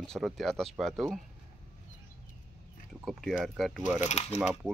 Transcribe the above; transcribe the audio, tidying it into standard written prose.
Serut di atas batu. Cukup di harga 250.